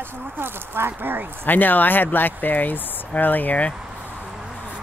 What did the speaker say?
Look at all the blackberries. I know, I had blackberries earlier.